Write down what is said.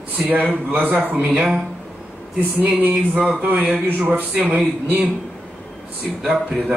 Сияют в глазах у меня, тиснение их золотое я вижу во все мои дни. Всегда предо